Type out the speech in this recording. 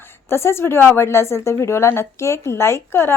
तसेच व्हिडिओ आवडला असेल तर व्हिडिओला नक्की एक लाईक करा.